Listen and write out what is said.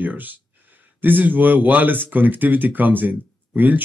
Years. This is where wireless connectivity comes in. We